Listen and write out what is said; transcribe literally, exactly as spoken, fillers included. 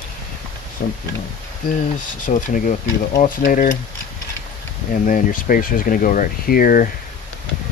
Something like this. So it's gonna go through the alternator, and then your spacer is gonna go right here.